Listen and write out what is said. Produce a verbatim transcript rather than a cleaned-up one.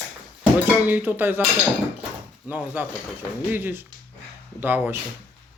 Pociągnij tutaj za ten. No, za to pociągnij. Widzisz? Udało się.